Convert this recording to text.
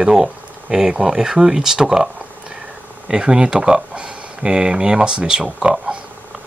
ど、この F1 とか F2 とか、見えますでしょうか。